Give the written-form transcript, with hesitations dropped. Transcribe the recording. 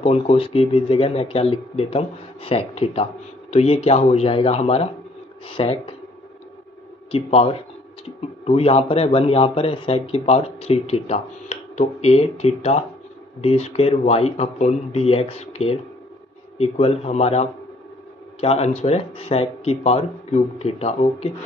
Upon कोस की भी जगह मैं क्या लिख देता हूँ, सेक थीटा। तो ये क्या हो जाएगा हमारा, सेक की पावर 2 यहाँ पर है, 1 यहाँ पर है, सेक की पावर 3 थीटा। तो a theta d square y upon d x square equal हमारा क्या आंसर है, सेक की power cube theta. Okay.